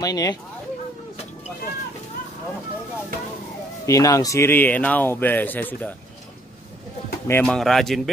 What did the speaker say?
Ini pinang sirih enau be, saya sudah memang rajin be.